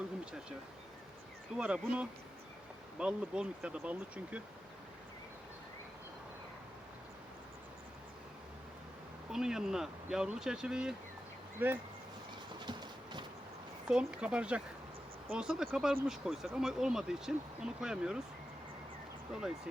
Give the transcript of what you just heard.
Uygun bir çerçeve. Duvara bunu ballı, bol miktarda ballı çünkü. Onun yanına yavrulu çerçeveyi ve son kabaracak. Olsa da kabarmış koysak ama olmadığı için onu koyamıyoruz. Dolayısıyla